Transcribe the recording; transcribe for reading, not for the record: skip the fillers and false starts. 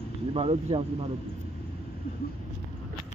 Sudah baru sayang, sudah baru.